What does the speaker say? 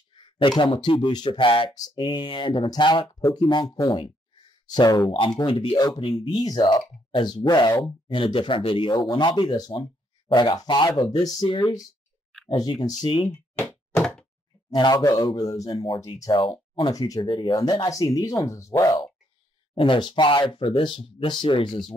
They come with two booster packs and a metallic Pokemon coin. So I'm going to be opening these up as well in a different video. It will not be this one, but I got five of this series, as you can see. And I'll go over those in more detail on a future video. And then I've seen these ones as well. And there's five for this series as